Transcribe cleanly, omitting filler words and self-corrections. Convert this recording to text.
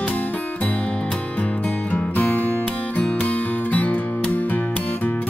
(no speech)